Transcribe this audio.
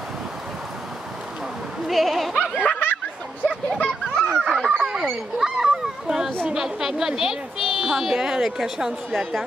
Mais... Manger d'alpaga Delphine. Oh, elle est cachée en dessous de la table.